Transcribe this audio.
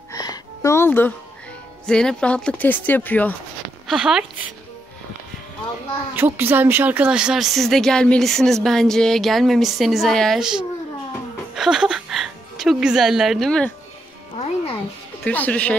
Ne oldu? Zeynep rahatlık testi yapıyor. Hayt. Allah. Çok güzelmiş arkadaşlar. Siz de gelmelisiniz bence. Gelmemişseniz eğer. Çok güzeller değil mi? Aynen. Bir sürü şey.